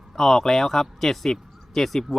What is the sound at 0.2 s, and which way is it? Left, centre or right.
Speech, centre.